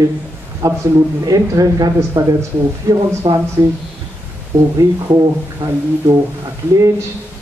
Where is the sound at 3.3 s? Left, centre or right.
Right.